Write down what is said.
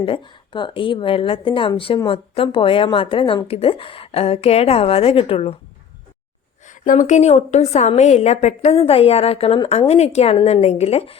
അപ്പോൾ ഈ വെള്ളത്തിന്റെ അംശം മൊത്തം പോയാൽ മാത്രമേ നമുക്കിത് കേടാവാതെ കിട്ടുള്ളൂ. നമുക്കിനി ഒട്ടും സമയമില്ല, പെട്ടെന്ന് തയ്യാറാക്കണം അങ്ങനെയൊക്കെയാണെന്നുണ്ടെങ്കിൽ.